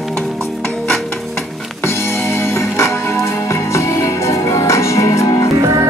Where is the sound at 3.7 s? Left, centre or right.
Left.